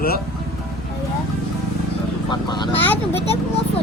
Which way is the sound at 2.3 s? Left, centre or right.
Centre.